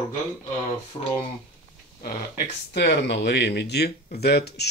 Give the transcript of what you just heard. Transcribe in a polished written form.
Organ from external remedy that.